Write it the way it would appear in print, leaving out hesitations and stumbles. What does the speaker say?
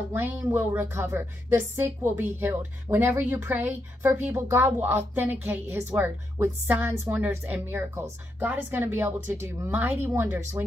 Lame will recover. The sick will be healed. Whenever you pray for people, God will authenticate his word with signs, wonders, and miracles. God is going to be able to do mighty wonders when